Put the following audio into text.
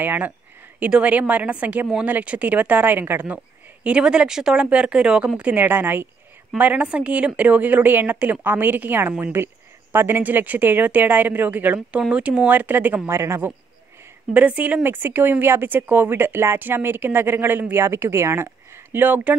ഇതുവരെ മരണസംഖ്യ 3,26,000 കടന്നു. 20 ലക്ഷത്തോളം പേർക്ക് രോഗമുക്തി നേടാനായി. മരണസംഖ്യയിലും രോഗികളുടെ എണ്ണത്തിലും അമേരിക്കയാണ് മുൻപിൽ. 15,77,000 രോഗികളും 93,000-ലധികം മരണവും. ബ്രസീലും മെക്സിക്കോയും വ്യാപിച്ച കോവിഡ് ലാറ്റിൻ അമേരിക്കൻ നഗരങ്ങളിലും വ്യാപിക്കുകയാണ്. ലോക്ഡൌൺ.